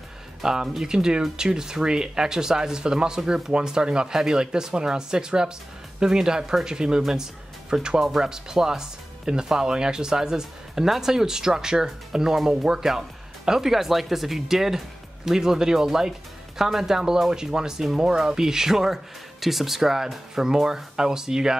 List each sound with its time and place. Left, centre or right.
0.4 s speech: centre
7.0 s speech: centre
7.7 s speech: right
8.0 s speech: centre